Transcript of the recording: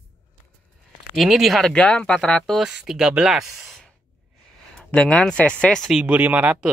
Ini di harga 413 dengan cc 1500.